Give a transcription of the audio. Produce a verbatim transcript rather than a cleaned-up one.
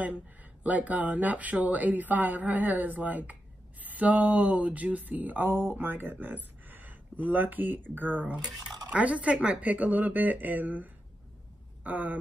Like uh, Natural eighty-five, her hair is like so juicy. Oh my goodness. Lucky girl. I just take my pick a little bit and um,